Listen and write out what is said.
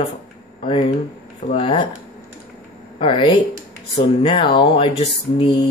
Enough iron for that. Alright, so now I just need.